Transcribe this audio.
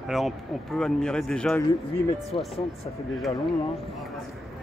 Alors on peut admirer déjà 8,60 m, ça fait déjà long, hein.